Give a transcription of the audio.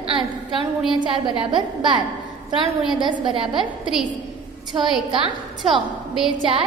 8, 3 ગુણ્યા 4 બરાબર 12, 3 ગુણ્યા 10 બરાબર 30, 6 એકા 6, 2 4.